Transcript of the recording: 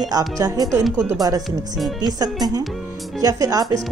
आप चाहे तो इनको दोबारा से मिक्सी में पीस सकते हैं या फिर आप इसको।